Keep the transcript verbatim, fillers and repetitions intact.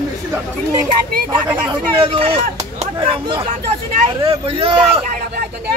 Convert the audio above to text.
కిందికి మీ దాకా లేదు. అరే భయ్యా.